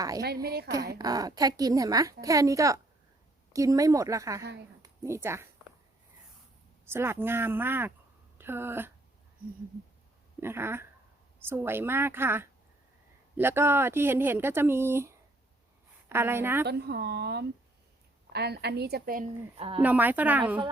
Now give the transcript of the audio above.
ไม่ได้ขาย แค่กินเห็นไหมแค่นี้ก็กินไม่หมดละค่ะ ใช่ค่ะ นี่จ้ะสลัดงามมาก เธอนะคะ สวยมากค่ะ แล้วก็ที่เห็นเห็นก็จะมีอะไรนะ ต้นหอม อันนี้จะเป็น หน่อไม้ฝรั่ง หน่อไม้ฝ